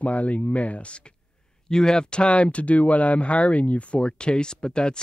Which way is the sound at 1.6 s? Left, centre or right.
Centre.